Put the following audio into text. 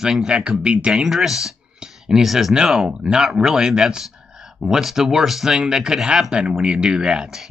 Think that could be dangerous? And he says, no, not really. That's what's the worst thing that could happen when you do that?